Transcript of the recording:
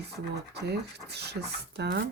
Złotych, 300.